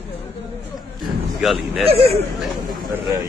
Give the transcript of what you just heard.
كالينات. الراي.